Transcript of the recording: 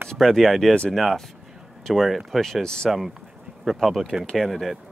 Spread the ideas enough to where it pushes some Republican candidate.